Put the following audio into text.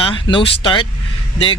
No start. Then,